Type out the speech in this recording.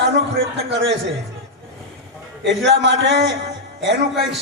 આનો પ્રયત્ન કરે છે, એટલા માટે એનું કંઈક.